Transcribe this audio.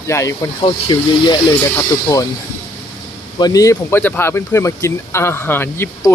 ใหญ่คนเข้าคิวเยอะแยะเลยนะครับทุกคน วันนี้ผมก็จะพาเพื่อนๆมากินอาหารญี่ปุ่น